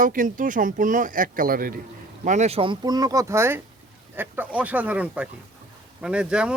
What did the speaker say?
কিন্তু সম্পূর্ণ এক কালারেরই, মানে সম্পূর্ণ কথায় একটা অসাধারণ পাখি। মানে যেমন।